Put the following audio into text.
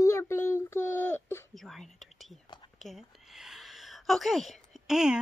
Blanket. You are in a tortilla blanket. Okay, and.